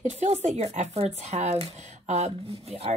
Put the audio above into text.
It feels that your efforts are